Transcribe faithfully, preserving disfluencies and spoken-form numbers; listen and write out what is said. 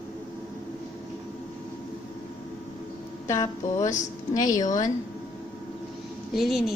Tapos, ngayon, lilinis.